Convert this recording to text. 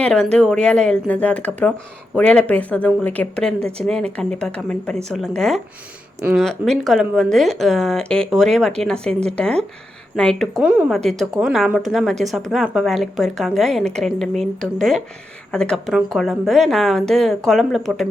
வந்து ஒடியாவில் எழுதுனது, அதுக்கப்புறம் ஒடியாவில் பேசுனது உங்களுக்கு எப்படி இருந்துச்சுன்னு எனக்கு கண்டிப்பாக கமெண்ட் பண்ணி சொல்லுங்கள். மீன் குழம்பு வந்து ஒரே வாட்டியே நான் செஞ்சுட்டேன். நைட்டுக்கும் மதியத்துக்கும். நான் மட்டும்தான் மதியம் சாப்பிடுவேன். அப்பா வேலைக்கு போயிருக்காங்க. எனக்கு 2 மீன் துண்டு, அதுக்கப்புறம் குழம்பு. நான் வந்து குழம்புல போட்ட.